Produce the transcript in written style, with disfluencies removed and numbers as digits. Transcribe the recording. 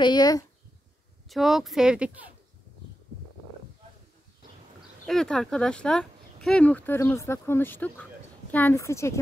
Burayı çok sevdik. Evet arkadaşlar, köy muhtarımızla konuştuk. Kendisi çekim.